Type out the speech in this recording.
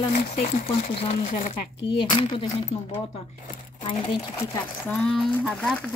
Não sei com quantos anos ela tá aqui. É ruim quando a gente não bota a identificação, a data.